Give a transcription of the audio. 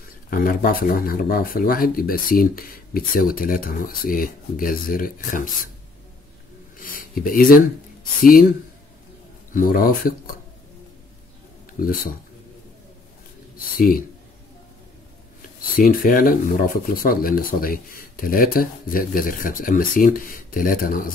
عن 4 في الواحد 4 في الواحد، يبقى س بتساوي 3 ناقص إيه؟ جذر 5. يبقى إذا س مرافق لصاد، س فعلا مرافق لصاد، لأن صاد اهي 3 زائد جذر 5، أما س 3 ناقص.